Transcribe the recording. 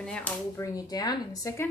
Now I will bring you down in a second.